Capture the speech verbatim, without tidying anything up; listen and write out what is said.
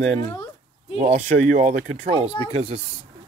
Then, well, I'll show you all the controls because it's